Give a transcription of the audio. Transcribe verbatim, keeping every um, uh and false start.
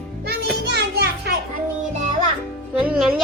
มามีอยากอยากใส่อันนี้แล้วอ่ะ งั้นงั้น